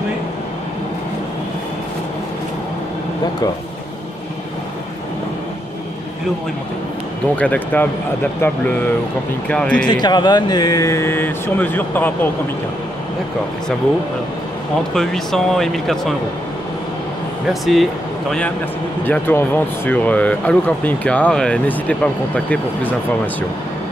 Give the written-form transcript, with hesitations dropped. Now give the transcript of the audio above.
D'accord. Et le est monté. Donc adaptable au camping-car. Toutes les caravanes et sur mesure par rapport au camping-car. D'accord. Et ça vaut? Voilà. Entre 800 et 1400 euros. Merci. De rien, merci beaucoup. Bientôt en vente sur Allo Camping Car. N'hésitez pas à me contacter pour plus d'informations.